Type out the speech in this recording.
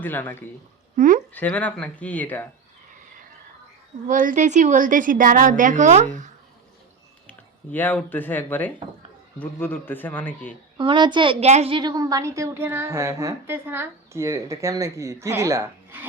দিলা নাকি? হুম। Seven up না কি এটা? বলতেছি বলতেছি, দাঁড়াও দেখো। ইয়া উঠতেছে একবারে, বুদবুদ উঠতেছে, মানে কি? মনে হচ্ছে গ্যাস যেরকম পানিতে উঠে না, হ্যাঁ। উঠতেছে না। কি এটা কেমনে কি কি দিলা?